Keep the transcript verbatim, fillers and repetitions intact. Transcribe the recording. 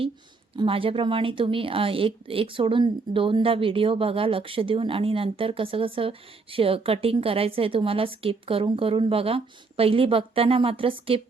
माझ्याप्रमाणे तुम्ही एक एक सोडून दोनदा व्हिडिओ बघा लक्ष देऊन आणि नंतर कसं कसं श कटिंग करायचं आहे तुम्हाला स्किप करून करून बघा. पहिली बघताना मात्र स्किप.